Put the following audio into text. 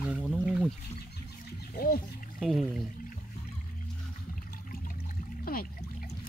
អូយ អូ អូ ทำไม?